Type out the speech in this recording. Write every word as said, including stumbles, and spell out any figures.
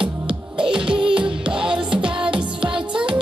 Baby, you better start this right.